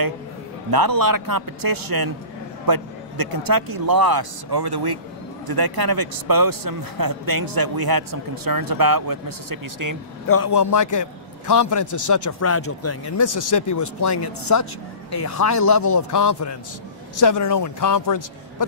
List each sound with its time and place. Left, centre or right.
0.7 s a man's voice: right
10.2 s a man's voice: left